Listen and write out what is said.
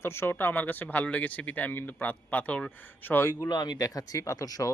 পাথর সহটা আমার কাছে ভালো লেগেছে বিধায় আমি কিন্তু পাথর সহগুলো আমি দেখাচ্ছি পাথর সহ।